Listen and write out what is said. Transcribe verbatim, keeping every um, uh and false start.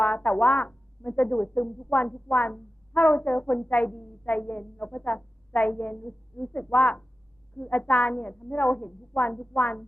แต่ว่ามันจะดูดซึมทุกวันทุกวัน ถ้าเราเจอคนใจดีใจเย็น เราก็จะใจเย็นรู้รู้สึกว่า คืออาจารย์เนี่ยทำให้เราเห็นทุกวันทุกวัน